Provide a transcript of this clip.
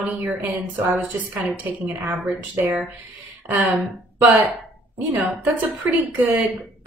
you're in. So I was just kind of taking an average there. But you know, that's a pretty good